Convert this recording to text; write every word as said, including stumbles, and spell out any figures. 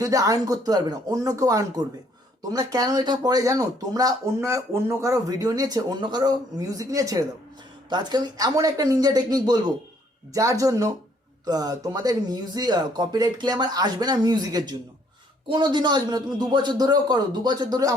যদি আর্ন করতে পারবে না, অন্য কেউ আর্ন করবে। তোমরা কেন এটা পরে জানো? তোমরা অন্য অন্য কারো ভিডিও নিয়ে অন্য কারো মিউজিক নিয়ে ছেড়ে দাও। তো আজকে আমি এমন একটা নিনজা টেকনিক বলবো যার জন্য তোমাদের music copyright claim আর আসবে না মিউজিকের জন্য, কোনো দিনও আসবে না। তুমি দু বছর ধরেও করো, দু বছর ধরে।